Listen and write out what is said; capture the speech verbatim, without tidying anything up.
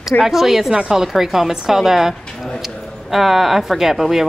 Actually, Curry comb? It's not called a curry comb. It's called a, uh, I forget, but we have